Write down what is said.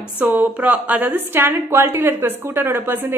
So அதாவது standard குவாலிட்டியில இருக்கிற ஸ்கூட்டரோட percentage.